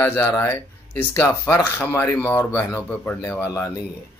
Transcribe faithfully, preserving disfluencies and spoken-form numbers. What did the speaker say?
जा रहा है, इसका फ़र्क हमारी माँ और बहनों पे पड़ने वाला नहीं है।